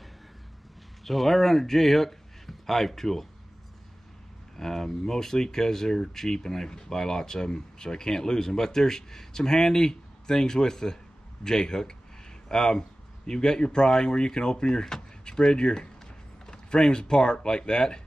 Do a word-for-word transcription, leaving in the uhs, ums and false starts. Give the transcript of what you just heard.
So I run a J-hook hive tool, um, mostly because they're cheap and I buy lots of them so I can't lose them. But there's some handy things with the J-hook. Um, you've got your prying where you can open your, spread your frames apart like that.